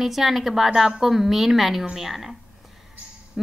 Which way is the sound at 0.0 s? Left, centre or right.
Centre.